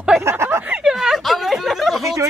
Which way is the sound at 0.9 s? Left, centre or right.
Centre.